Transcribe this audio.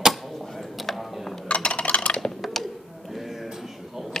Yeah, you should.